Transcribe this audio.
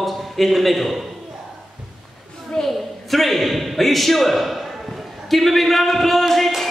In the middle. 3. 3. Are you sure? Give him a big round of applause. It's